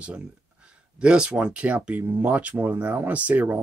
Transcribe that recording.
And this one can't be much more than that. I want to say around